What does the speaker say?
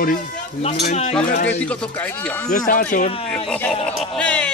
Lachen maar. Lachen, die komt op kijken, ja. De station.